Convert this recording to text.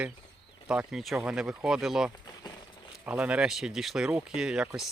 Так нічого не виходило. Але нарешті дійшли руки, якось.